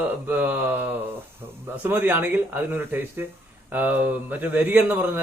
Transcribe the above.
ബസുമതി ആണെങ്കിൽ അതിനൊരു ടേസ്റ്റ്, മറ്റേ വെരിയൻ എന്ന് പറഞ്ഞ.